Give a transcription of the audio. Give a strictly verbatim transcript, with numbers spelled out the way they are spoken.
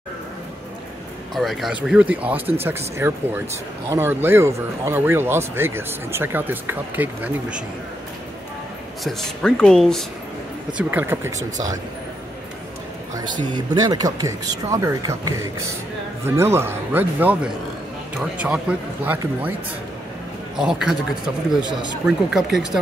All right, guys, we're here at the Austin, Texas airport on our layover on our way to Las Vegas, and check out this cupcake vending machine. It says sprinkles. Let's see what kind of cupcakes are inside. I see banana cupcakes, strawberry cupcakes, vanilla, red velvet, dark chocolate, black and white, all kinds of good stuff. Look at those uh, sprinkle cupcakes down.